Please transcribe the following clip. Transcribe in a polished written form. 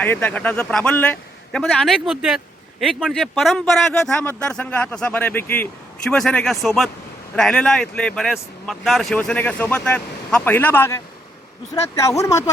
आहे, त्या गटाचं प्राबल्य आहे. त्यामध्ये अनेक मुद्दे आहेत. एक म्हणजे परंपरागत हा मतदारसंघ हा तसा बऱ्यापैकी शिवसेनेच्या सोबत राहिलेला आहे. इथले बरेच मतदार शिवसेनेच्या सोबत आहेत. हा पहिला भाग आहे. दुसरा त्याहून महत्त्वाचा.